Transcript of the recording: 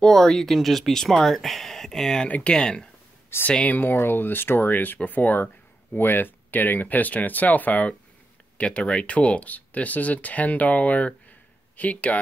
Or you can just be smart and, again, same moral of the story as before with getting the piston itself out, get the right tools. This is a $10 heat gun.